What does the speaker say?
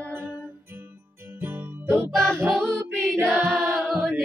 Topa hopihna aw